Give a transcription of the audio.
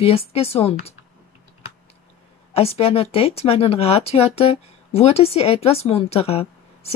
Wirst gesund. Als Bernadette meinen Rat hörte, wurde sie etwas munterer. Sie